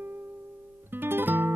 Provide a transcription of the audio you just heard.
(no speech)